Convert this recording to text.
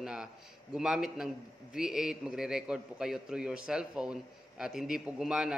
Na gumamit ng V8, magre-record po kayo through your cellphone at hindi po gumana.